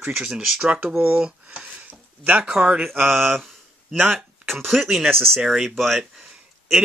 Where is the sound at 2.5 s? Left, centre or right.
Right.